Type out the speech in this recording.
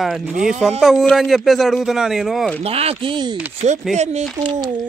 మీ సొంత ఊరు అని చెప్పేసి అడుగుతున్నా నేను. నాకు చెప్తే నీకు.